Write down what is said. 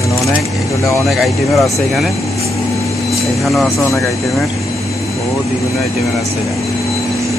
অনেক এগুলো অনেক আইটেমের আছে এখানে, এখানেও আছে অনেক আইটেমের, বহুত বিভিন্ন আইটেমের আছে এখানে।